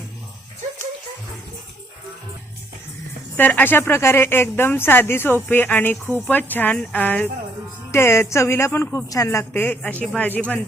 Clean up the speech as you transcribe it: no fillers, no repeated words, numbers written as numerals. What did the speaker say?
तर अशा प्रकारे एकदम साधी, सोपी आणि खूपच छान, ते चवीला पण खूप छान लागते अशी भाजी बनते.